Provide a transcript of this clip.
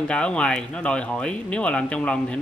Cả ở ngoài, nó đòi hỏi nếu mà làm trong lòng thì.